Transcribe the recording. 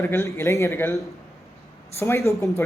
இளைஞர்கள் சுமை தூக்கும்.